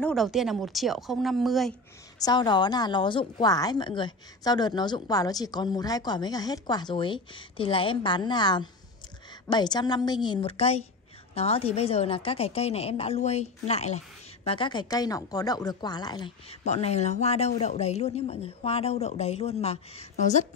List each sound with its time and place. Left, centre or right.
0.0 s speech: centre
2.1 s a woman's voice: centre